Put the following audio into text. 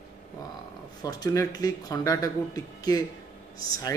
ଫର୍ଚୁନେଟଲି ଖଣ୍ଡାଟାକୁ ଟିକେ ସାଇଡ଼।